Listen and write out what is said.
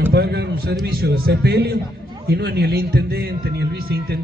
Pagar un servicio de sepelio y no es ni el intendente ni el viceintendente.